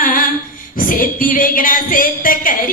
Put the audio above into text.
शेती वेगळा शेतकरी.